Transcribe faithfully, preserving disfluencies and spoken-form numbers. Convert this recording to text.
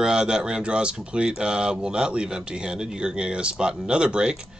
Uh, that random draw is complete, uh, will not leave empty-handed. You're gonna get a spot in another break.